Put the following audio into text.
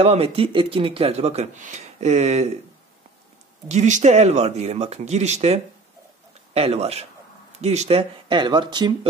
Devam ettiği etkinliklerdir. Bakın girişte el var diyelim. Bakın girişte el var. Girişte el var. Kim?